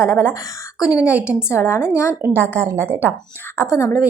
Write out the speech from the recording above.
പല പല കുഞ്ഞു കുഞ്ഞു ഐറ്റംസുകളാണ് ഞാൻ ഉണ്ടാക്കാറുള്ളത് കേട്ടോ. അപ്പോൾ നമ്മൾ.